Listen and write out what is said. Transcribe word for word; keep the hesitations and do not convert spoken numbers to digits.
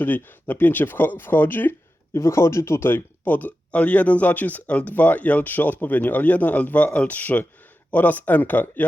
Czyli napięcie wchodzi i wychodzi tutaj pod L jeden zacisk, L dwa i L trzy odpowiednio. L jeden, L dwa, L trzy oraz N K.